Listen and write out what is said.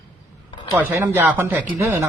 ก็ใช้น้ำยา contact cleaner นะ